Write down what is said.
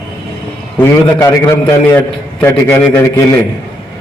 विविध कार्यक्रम त्यांनी त्या ठिकाणी त्यांनी केले.